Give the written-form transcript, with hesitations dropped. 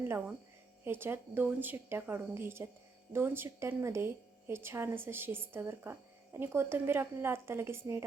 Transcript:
लावून ह्याच्यात 2 शिट्ट्या काढून घ्यायच्यात. 2 शिट्ट्यांमध्ये हे छान असं शिजतं बरं का. आणि कोथिंबीर आपल्याला आत्ता लगेच नाही.